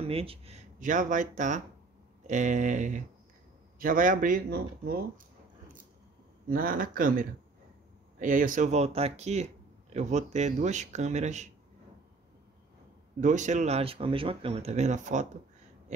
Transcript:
Já vai estar, já vai abrir na câmera. E aí, se eu voltar aqui, eu vou ter duas câmeras, dois celulares com a mesma câmera, tá vendo? A foto.